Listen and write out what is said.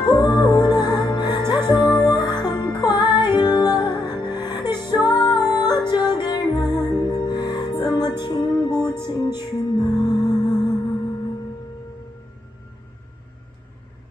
不能假装我很快乐。你说我这个人怎么听不进去呢？